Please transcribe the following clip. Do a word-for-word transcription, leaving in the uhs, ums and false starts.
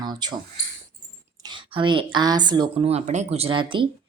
છો. હવે આ શ્લોકનું આપણે ગુજરાતી.